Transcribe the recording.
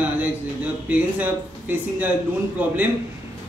Like the parents are facing the loan problem.